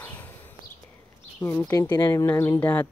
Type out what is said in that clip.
Yan, ito yung tinanim namin dati.